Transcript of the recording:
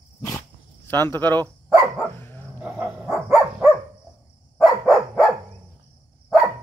शांत करो।